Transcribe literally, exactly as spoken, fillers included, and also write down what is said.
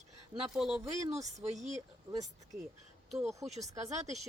Наполовину свої листки. То хочу сказати, що